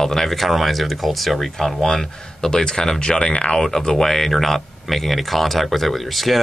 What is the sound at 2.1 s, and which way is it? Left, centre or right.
Speech, left.